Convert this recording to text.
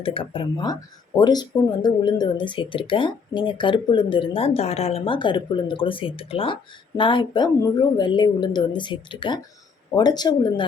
அதுக்கப்புறமா ஒரு ஸ்பூன் வந்து உளுந்து வந்து சேர்த்துருக்கேன். நீங்கள் கருப்பு உளுந்து இருந்தால் தாராளமாக கருப்பு உளுந்து கூட சேர்த்துக்கலாம். நான் இப்போ முழு வெள்ளை உளுந்து வந்து சேர்த்துருக்கேன். உடச்ச உளுந்தாக.